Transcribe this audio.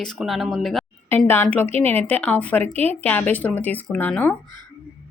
తీసుకున్నాను ముందుగా. అండ్ దాంట్లోకి నేనైతే హాఫ్ వరకు క్యాబేజ్ తురుము తీసుకున్నాను.